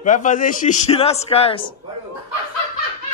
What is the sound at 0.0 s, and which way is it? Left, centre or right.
A man's voice, left.